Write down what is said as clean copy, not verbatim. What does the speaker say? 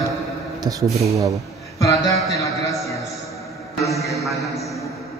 Está súper guapo. Para darte las gracias, y hermanas.